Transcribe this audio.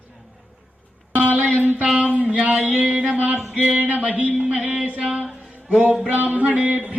పాలయంతాం న్యాయేన మార్గేణ మహీం మహేశ గోబ్రాహ్మణేభ్య.